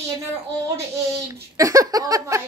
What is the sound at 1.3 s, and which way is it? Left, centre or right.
Speech, centre.